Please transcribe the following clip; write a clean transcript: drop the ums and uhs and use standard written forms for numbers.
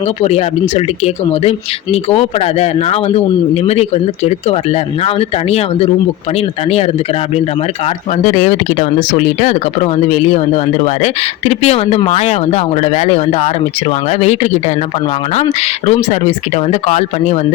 போறியா அப்படின்னு சொல்லிட்டு கேட்கும்போது, நீ கோவப்படாத, நான் வந்து உன் நிம்மதிக்கு வந்து கெடுக்க வரல, நான் வந்து தனியாக வந்து ரூம் புக் பண்ணி நான் தனியாக இருந்துக்கிறேன் அப்படின்ற மாதிரி கார்த்தி வந்து ரேவதி கிட்ட வந்து சொல்லிட்டு அதுக்கப்புறம் வந்து வெளியே வந்து வந்துருவாரு. திருப்பியும் வந்து மாயா வந்து அவங்களோட வேலையை வந்து ஆரம்பிச்சிருவாங்க. வெயிட்டர் கிட்ட என்ன பண்ணுவாங்கன்னா, ரூம் சர்வீஸ் கிட்ட வந்து கால் பண்ணி வந்து.